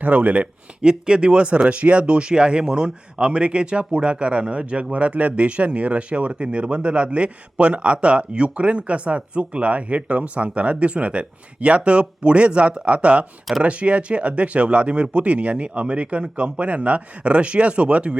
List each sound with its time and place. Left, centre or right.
0.0 s speech: right
0.8 s speech: right